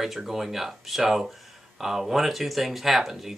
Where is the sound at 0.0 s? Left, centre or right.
Centre.